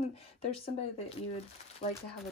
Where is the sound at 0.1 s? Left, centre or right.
Centre.